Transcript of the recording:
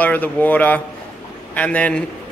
Of the water, and then